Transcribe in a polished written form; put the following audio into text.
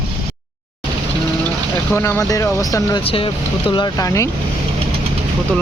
এখন আমাদের অবস্থান রয়েছে ফতুল্লার টার্নিং। ফতুল্লা।